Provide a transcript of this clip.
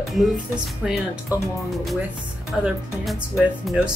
Moved this plant along with other plants with no